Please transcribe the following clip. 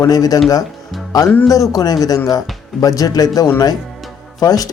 కొనే విధంగా, అందరూ కొనే విధంగా బడ్జెట్లు అయితే ఉన్నాయి. ఫస్ట్.